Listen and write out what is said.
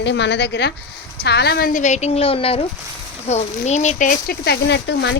మన దగ్గర చాలామంది వెయిటింగ్లో ఉన్నారు. సో మీ మీ టేస్ట్కి తగినట్టు మన.